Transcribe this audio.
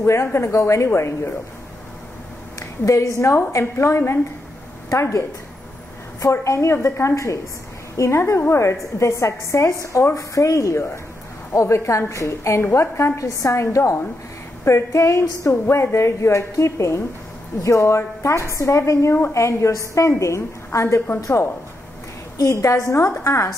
We're not going to go anywhere in Europe. There is no employment target for any of the countries. In other words, the success or failure of a country and what country signed on pertains to whether you are keeping your tax revenue and your spending under control. It does not ask.